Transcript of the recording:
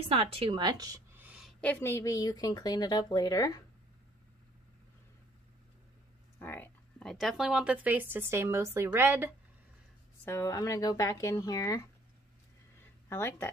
It's not too much. If need be, you can clean it up later. All right, I definitely want the face to stay mostly red, so I'm gonna go back in here. I like that.